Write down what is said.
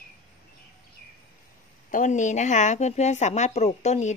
ต้นนี้นะคะ เพื่อนๆสามารถปลูกต้นนี้